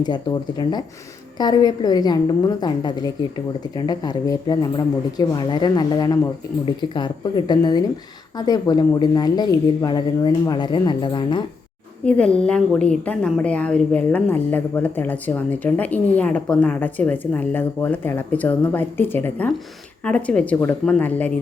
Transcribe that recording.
ചേർത്ത് കൊടുത്തിട്ടുണ്ട്. കറിവേപ്പില ഒരു 2-3 തണ്ട് അതിലേക്ക് ഇട്ട് കൊടുത്തിട്ടുണ്ട്. കറിവേപ്പില നമ്മുടെ മുടിക്ക് വളരെ നല്ലതാണ്. മുടിക്ക് കറുപ്പ് കിട്ടുന്നതിനും അതേപോലെ മുടി നല്ല രീതിയിൽ വളരുന്നതിനും വളരെ നല്ലതാണ്. ഇതെല്ലാം കൂടി ഇട്ട് നമ്മുടെ ആ ഒരു വെള്ളം നല്ലതുപോലെ തിളച്ച് വന്നിട്ടുണ്ട്. ഇനി ഈ അടപ്പൊന്ന് അടച്ച് വെച്ച് നല്ലതുപോലെ തിളപ്പിച്ചതൊന്ന് വറ്റിച്ചെടുക്കാം. അടച്ച് വെച്ച് കൊടുക്കുമ്പോൾ നല്ല രീതിയിൽ.